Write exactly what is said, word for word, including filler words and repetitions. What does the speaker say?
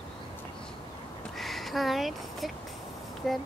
Five, six, seven.